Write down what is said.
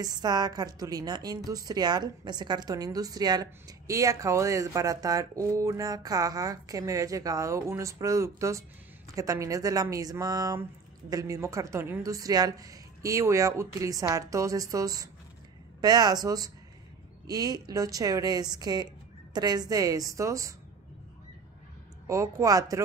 Esta cartulina industrial, este cartón industrial, y acabo de desbaratar una caja que me había llegado unos productos que también es del mismo cartón industrial, y voy a utilizar todos estos pedazos. Y lo chévere es que tres de estos o cuatro.